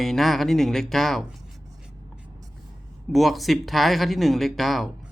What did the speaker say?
หน้าครั้งที่ 1 เลข 9 บวก 10 ท้ายครั้งที่ 1 เลข 9